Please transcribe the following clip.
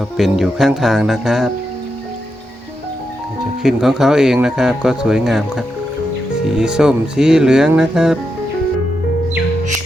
เป็นอยู่ข้างทางนะครับ ก็จะขึ้นของเขาเองนะครับ ก็สวยงามครับ สีส้มสีเหลืองนะครับ